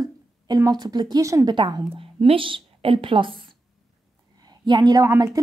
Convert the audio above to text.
ال multiplication بتاعهم مش ال plus. يعني لو عملت.